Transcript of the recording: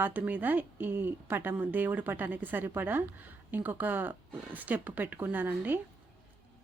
మీద ఈ పటము దేవుడి పటానికి సరిపడా ఇంకొక స్టెప్ పెట్టుకున్నానండి.